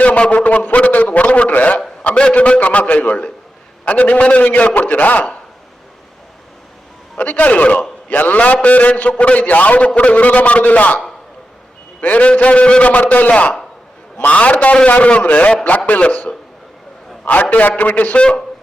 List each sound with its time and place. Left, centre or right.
0.0 s a sound: left
2.0 s a man's voice: left
7.2 s a man's voice: left
17.5 s a man's voice: left
18.2 s a man's voice: centre